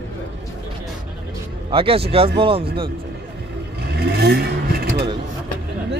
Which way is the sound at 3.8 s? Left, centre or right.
Right.